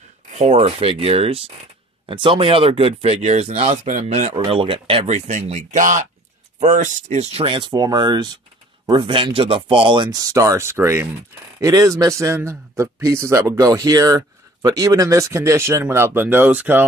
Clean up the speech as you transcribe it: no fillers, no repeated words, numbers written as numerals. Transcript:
Horror figures and so many other good figures. And now it's been a minute. We're going to look at everything we got. First is Transformers Revenge of the Fallen Starscream. It is missing the pieces that would go here, but even in this condition, without the nose cone,